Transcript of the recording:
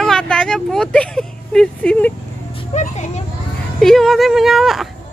Matanya putih di sini. Matanya. Iya, matanya menyala.